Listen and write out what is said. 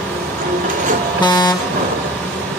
(no speech)